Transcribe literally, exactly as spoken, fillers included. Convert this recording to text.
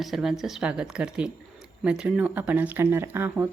सर्वांचं स्वागत करते. मैत्रिणींनो, आपण आज करणार आहोत.